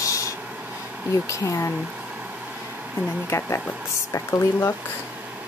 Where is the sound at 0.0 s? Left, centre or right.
Left.